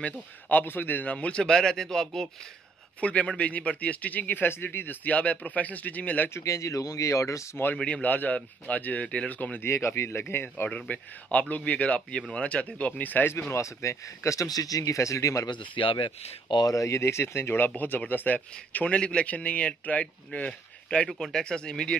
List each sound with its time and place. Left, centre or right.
0.0 s a man's voice: left
1.1 s speech: centre
1.5 s speech: centre
3.0 s a man's voice: left
6.3 s speech: left
7.7 s a man's voice: left
9.7 s a man's voice: left
13.3 s speech: left
16.6 s speech: left
17.6 s a man's voice: left
21.1 s speech: centre